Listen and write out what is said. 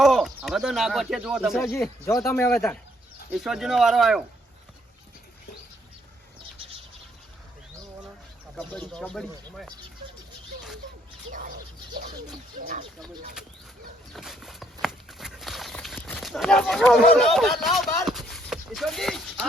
હવે તો ના ગોઠીએ, જુઓ તમે. ઈશ્વરજી, જો તમે હવે તાર. ઈશ્વરજીનો વારો આવ્યો. કબડ્ડી કબડ્ડી. લાવો બહાર, લાવો બહાર. ઈશ્વરજી.